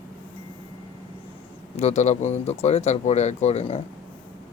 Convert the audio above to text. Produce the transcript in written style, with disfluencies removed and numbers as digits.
দোতলা পর্যন্ত করে, তারপরে আর করে না।